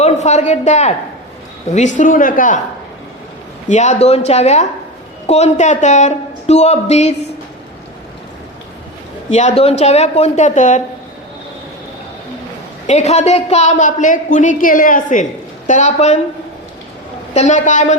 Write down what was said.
Don't forget that. विसरू नका. या दोन चाव्या कोणत्या तर? Two of these. या दोन चाव्या कोणत्या तर? एखादे काम आपले कुणी केले असेल तर आपण त्यांना काय म्हणतो?